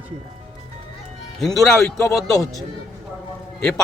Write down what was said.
হিন্দুরা ঐক্যবদ্ধ হচ্ছে। এ।